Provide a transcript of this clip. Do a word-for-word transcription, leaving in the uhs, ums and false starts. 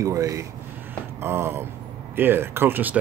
Anyway, um, yeah, coaching staff.